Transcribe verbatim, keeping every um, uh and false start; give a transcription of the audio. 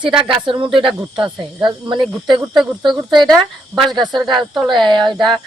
এটা গাছের মধ্যে এটা ঘুরতেছে, এটা মানে ঘুরতে ঘুরতে ঘুরতে ঘুরতে এটা বাঁশ গাছের গা- তলায় এটা।